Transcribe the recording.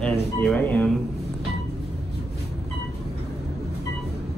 And here I am.